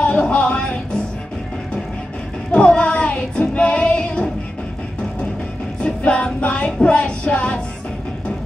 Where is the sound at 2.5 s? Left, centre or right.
Centre.